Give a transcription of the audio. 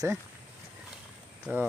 To.